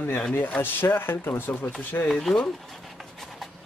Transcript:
يعني الشاحن كما سوف تشاهدون.